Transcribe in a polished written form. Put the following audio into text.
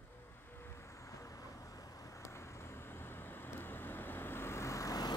(no speech)